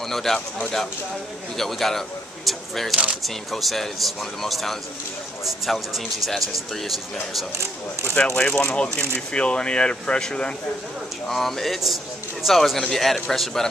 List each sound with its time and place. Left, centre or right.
0.1 s speech: centre
8.2 s speech: left
8.6 s speech: centre
11.2 s speech: centre